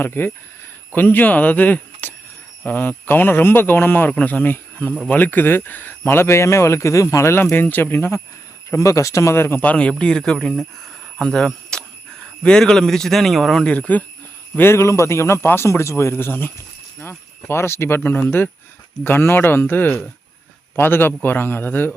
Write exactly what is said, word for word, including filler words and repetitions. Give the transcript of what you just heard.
இருக்குது. கொஞ்சம் அதாவது ஆஹ், கவனம், ரொம்ப கவனமாக இருக்கணும் சாமி. அந்த மாதிரி வழுக்குது, மழை பெய்யாமே வழுக்குது. மழையெல்லாம் பெஞ்சிச்சு அப்படின்னா ரொம்ப கஷ்டமாக தான் இருக்கும். பாருங்கள் எப்படி இருக்குது அப்படின்னு. அந்த வேர்களை மிதித்து தான் நீங்கள் வர வேண்டியிருக்கு. வேர்களும் பார்த்திங்க அப்படின்னா பாசம் பிடிச்சி போயிருக்கு சாமி. ஃபாரஸ்ட் டிபார்ட்மெண்ட் வந்து கன்னோட வந்து பாதுகாப்புக்கு வராங்க. அதாவது.